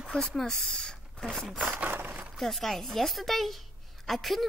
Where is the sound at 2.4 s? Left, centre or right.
Centre.